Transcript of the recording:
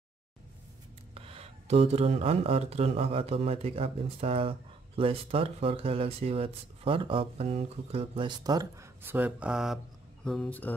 To turn on or turn off automatic app install Play Store for Galaxy Watch 4, open Google Play Store, swipe up home.